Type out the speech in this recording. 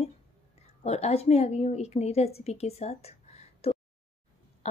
और आज मैं आ गई हूँ एक नई रेसिपी के साथ। तो।